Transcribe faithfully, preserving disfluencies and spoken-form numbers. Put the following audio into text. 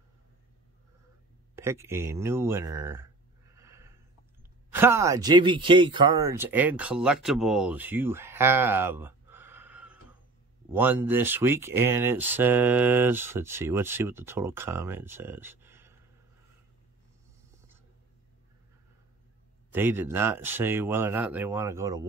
Pick a new winner. Ha! J V K Cards and Collectibles. You have one this week, and it says, let's see, let's see what the total comment says. They did not say whether or not they want to go to